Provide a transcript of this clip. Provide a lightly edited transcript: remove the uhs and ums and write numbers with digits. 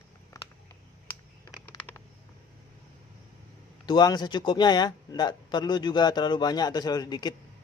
Tuang secukupnya ya, tidak perlu juga terlalu banyak atau terlalu sedikit.